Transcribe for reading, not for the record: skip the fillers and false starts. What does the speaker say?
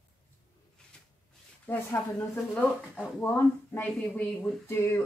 Let's have another look at one. Maybe we would do